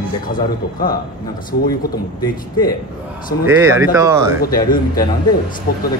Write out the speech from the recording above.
で飾るとか、なんかそういうこともできて、そのやりたい。こういうことやるみたいなんで、スポットで。